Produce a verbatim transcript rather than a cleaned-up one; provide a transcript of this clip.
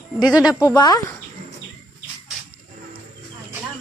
Dito na po ba?